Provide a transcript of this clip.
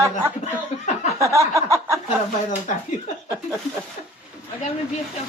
Para viral tayo. Madami views.